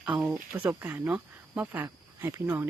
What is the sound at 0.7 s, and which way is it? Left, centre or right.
Speech, right.